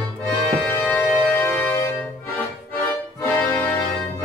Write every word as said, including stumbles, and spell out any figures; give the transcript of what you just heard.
(no speech)